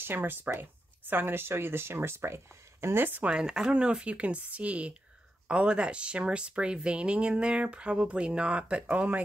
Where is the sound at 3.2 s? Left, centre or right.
Centre.